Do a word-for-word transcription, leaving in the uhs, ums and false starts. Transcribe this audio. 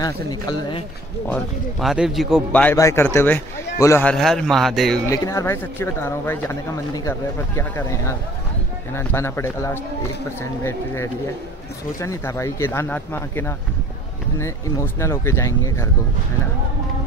यहाँ से निकल रहे हैं और महादेव जी को बाय बाय करते हुए बोलो हर हर महादेव। लेकिन यार भाई सच्ची बता रहा हूँ भाई, जाने का मन नहीं कर रहा है, पर क्या करें यार, है ना, जाना पड़ेगा। लास्ट एक परसेंट बैटरी रह रही है। सोचा नहीं था भाई केदारनाथ में आके ना इतने इमोशनल होके जाएंगे घर को, है ना।